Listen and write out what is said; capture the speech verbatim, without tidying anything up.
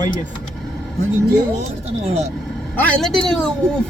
ആ, എന്നിട്ട്.